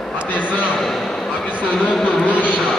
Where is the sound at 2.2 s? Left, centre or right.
Left.